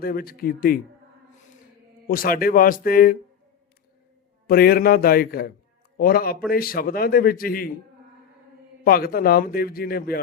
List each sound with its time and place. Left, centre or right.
0.0 s a man's voice: left
2.0 s a man's voice: left
4.4 s a man's voice: left
8.8 s a man's voice: left